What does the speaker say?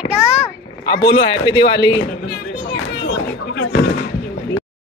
अब बोलो हैप्पी दिवाली।